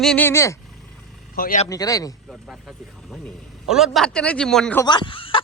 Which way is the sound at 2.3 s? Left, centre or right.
Centre.